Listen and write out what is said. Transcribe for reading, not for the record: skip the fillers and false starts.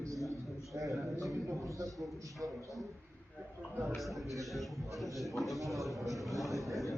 Evet, 2009'da kurmuşlar hocam.